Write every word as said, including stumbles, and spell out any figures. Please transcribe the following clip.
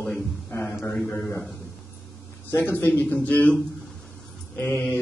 Uh, very, very rapidly. Second thing you can do is